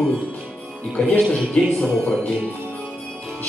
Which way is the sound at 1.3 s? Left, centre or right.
Centre.